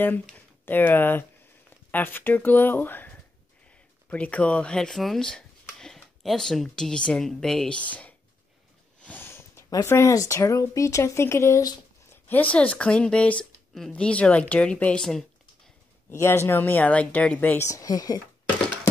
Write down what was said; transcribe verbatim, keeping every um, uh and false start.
Them. They're uh, Afterglow. Pretty cool headphones. They have some decent bass. My friend has Turtle Beach, I think it is. His has clean bass. These are like dirty bass, and you guys know me, I like dirty bass.